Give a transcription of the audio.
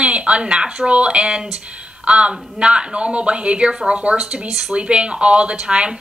Unnatural and not normal behavior for a horse to be sleeping all the time.